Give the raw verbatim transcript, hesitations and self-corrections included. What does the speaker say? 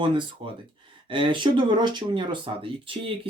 Не сходить. Е, Щодо вирощування розсади, чи є якісь